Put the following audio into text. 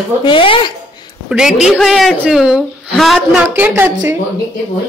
Ready হয়ে আছো, হাত নাকের কাছে।